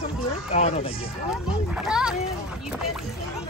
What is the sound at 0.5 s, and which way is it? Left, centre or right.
Speech, centre.